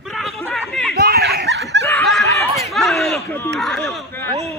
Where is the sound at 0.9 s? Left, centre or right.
Right.